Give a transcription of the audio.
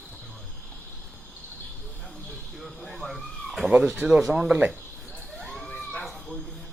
അപ്പോൾ ദൃഷ്ടിദോഷം കൊണ്ടല്ലേ?